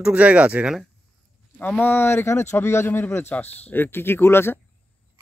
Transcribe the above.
কতটুকু জায়গা আছে এখানে? আমার এখানে 6 বিঘা জমির উপরে চাষ। কি কি কুল আছে?